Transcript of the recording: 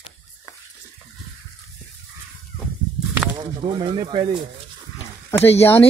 2 महीने पहले। अच्छा, यानी।